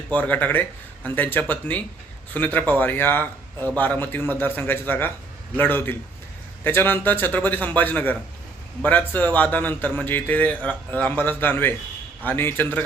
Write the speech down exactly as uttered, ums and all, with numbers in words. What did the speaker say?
पवार गटाकडे आणि त्यांच्या पत्नी सुनेत्रा पवार ह्या अ, बारामती मतदारसंघाची जागा लढवतील. त्याच्यानंतर छत्रपती संभाजीनगर, बऱ्याच वादानंतर म्हणजे इथे रा- अंबादास दानवे आणि चंद्र.